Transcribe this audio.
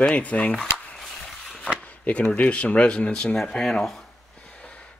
If anything, it can reduce some resonance in that panel.